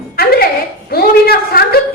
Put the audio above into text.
ಅಂದ್ರೆ ಗೋವಿನ ಸಾಂಗತ್ಯ.